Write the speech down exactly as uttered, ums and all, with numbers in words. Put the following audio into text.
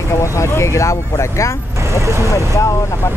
Vamos a ver qué grabo por acá. Este es un mercado en la parte